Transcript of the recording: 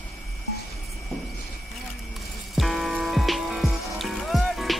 (no speech)